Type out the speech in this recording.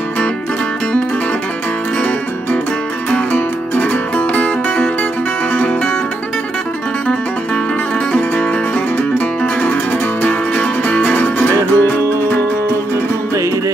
Said, oh, little lady.